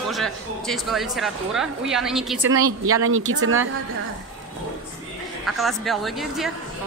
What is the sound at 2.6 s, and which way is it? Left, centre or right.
Speech, right.